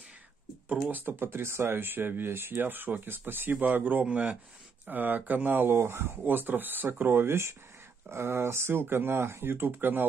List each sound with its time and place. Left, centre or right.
0.8 s speech: right